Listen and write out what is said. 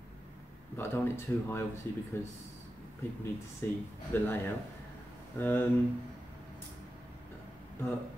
But I don't want it too high, obviously, because people need to see the layout. But